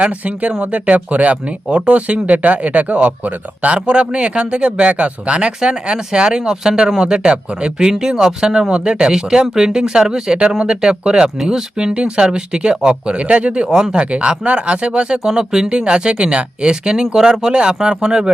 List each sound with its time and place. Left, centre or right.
0.0 s speech: right